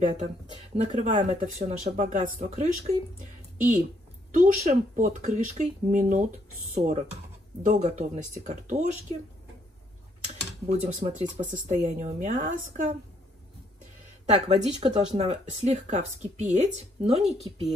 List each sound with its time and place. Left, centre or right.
0.7 s speech: right
10.2 s speech: right
14.2 s speech: right